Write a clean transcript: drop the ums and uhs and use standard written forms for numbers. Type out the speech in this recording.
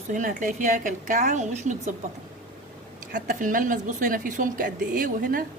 بصوا هنا هتلاقي فيها كلكعه ومش متظبطه حتى في الملمس. بصوا هنا في سمك قد إيه وهنا.